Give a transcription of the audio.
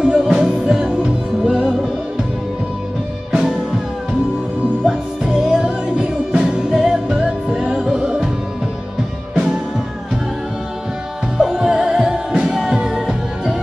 Yourself well, but still you can never tell when the end.